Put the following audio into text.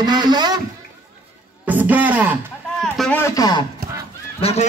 Melo. Esguerra. To Orca.